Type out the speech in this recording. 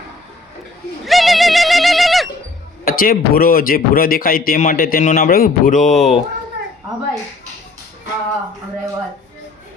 આ છે ભૂરો, જે ભૂરો દેખાય તે માટે તેનું નામ રાખ્યું ભૂરો. હા ભાઈ, હા, અરે.